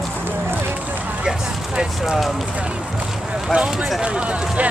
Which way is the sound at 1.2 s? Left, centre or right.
Centre.